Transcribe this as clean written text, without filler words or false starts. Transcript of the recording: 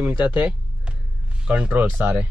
मिल जाते कंट्रोल सारे।